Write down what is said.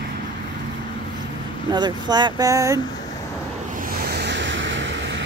Another flatbed.